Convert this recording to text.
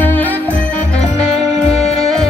(no speech)